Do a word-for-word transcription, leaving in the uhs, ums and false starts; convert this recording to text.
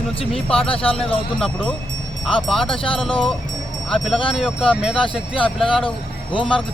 నుంచి మీ పాఠశాలనే చదువుతున్నప్పుడు ఆ పాఠశాలలో ఆ పిల్లగాని యొక్క మేధాశక్తి, ఆ పిల్లగాడు హోంవర్క్.